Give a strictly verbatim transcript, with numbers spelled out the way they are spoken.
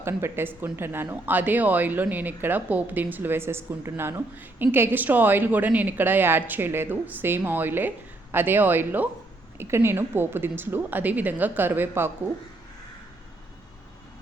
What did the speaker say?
పక్కన పెట్టేసుకుంటున్నాను. అదే ఆయిల్లో నేను ఇక్కడ పోపు దినుసులు వేసేసుకుంటున్నాను. ఇంకా ఎక్స్ట్రా ఆయిల్ కూడా నేను ఇక్కడ యాడ్ చేయలేదు, సేమ్ ఆయిలే. అదే ఆయిల్లో ఇక్కడ నేను పోపు దినుసులు, అదేవిధంగా కరివేపాకు.